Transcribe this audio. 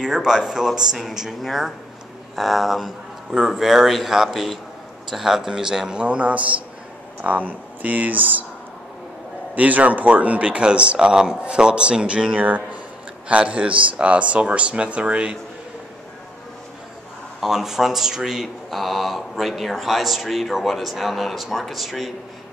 Here by Philip Sing Jr. We were very happy to have the museum loan us. These are important because Philip Sing Jr. had his silversmithery on Front Street, right near High Street, or what is now known as Market Street.